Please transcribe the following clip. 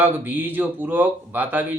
বীজ ও পূরক, বাতাবি।